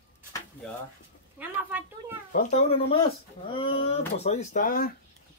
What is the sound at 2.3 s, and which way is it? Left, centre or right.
Speech, left.